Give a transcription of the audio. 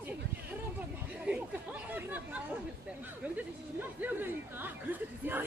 영재 씨 없어요 그러니까. 그럴 수도 있어요.